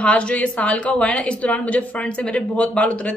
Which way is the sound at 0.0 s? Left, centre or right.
Left.